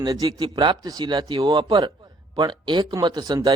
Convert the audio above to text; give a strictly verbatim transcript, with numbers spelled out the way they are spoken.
નજીકથી પ્રાપ્ત શિલાથી હોવા પર પણ એકમત સંધાય.